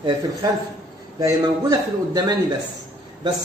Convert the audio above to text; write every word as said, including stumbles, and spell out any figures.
في الخلفي، لا هي موجودة في القداماني بس. بس.